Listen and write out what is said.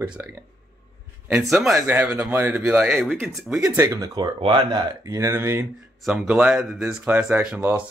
Wait a second. And somebody's gonna have enough money to be like, hey, we can take them to court. Why not? You know what I mean? So I'm glad that this class action lawsuit